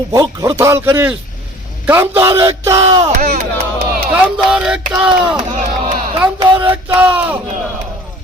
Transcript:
ભૂખ હડતાલ કરીશ. કામદાર એકતા, કામદાર એકતા, કામદાર એકતા.